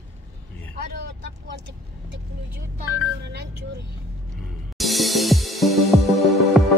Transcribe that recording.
Iya. Aduh, tapi uang 10 juta ini orang hancur.